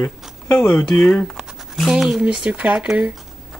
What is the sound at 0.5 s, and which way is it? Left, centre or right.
Speech, left.